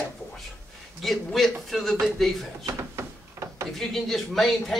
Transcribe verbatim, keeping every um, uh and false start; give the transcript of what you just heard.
For us. Get width to the defense. If you can just maintain.